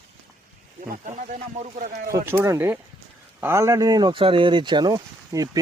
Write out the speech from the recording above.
So చూడండి, already నేను ఒకసారి ఏరిచ్చాను. ఈ.